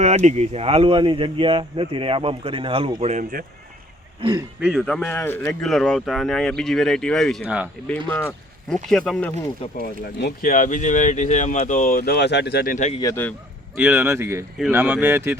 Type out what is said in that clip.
અડી ગઈ છે, હાલવાની જગ્યા નથી રહી, આમ આમ કરીને હાલવું પડે એમ છે. બીજું, તમે રેગ્યુલર વાવતા અને અહીંયા બીજી વેરાયટી વાવી છે, એ બેમાં મુખ્ય તમને શું તફાવત લાગે? મુખ્ય આ બીજી વેરાયટી છે, એમાં તો દવા છાંટી છાંટીને થાકી ગયા તો ઈળો નથી ગઈ. આમાં ઈળો નથી. 2 થી